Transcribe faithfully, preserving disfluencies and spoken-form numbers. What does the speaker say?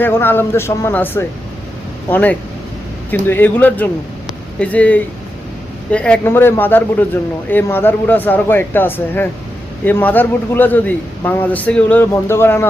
এখন আলেমদের সম্মান আছে অনেক, কিন্তু এগুলোর জন্য, এই যে এক নম্বরে মাদার বোর্ডের জন্য, এই মাদার বোর্ড আছে আরও কয়েকটা আছে, হ্যাঁ, এই মাদার বোর্ডগুলো যদি বাংলাদেশ থেকে এগুলো বন্ধ করা না।